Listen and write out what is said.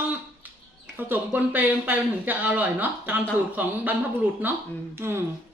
ผสมปนเปกันไปมันถึงจะอร่อยเนาะตามสูตรของบรรพบุรุษเนาะ